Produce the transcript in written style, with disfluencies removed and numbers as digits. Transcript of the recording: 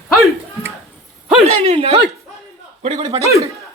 ಕೊಡಿ ಕೊಡಿ ಪಟಾಕಿ ಕೊಡಿ.